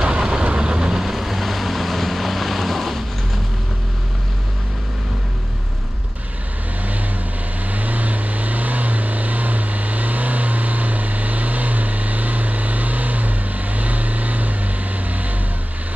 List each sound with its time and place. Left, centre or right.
0.0 s vehicle: centre
0.9 s vehicle: centre
7.6 s vehicle: right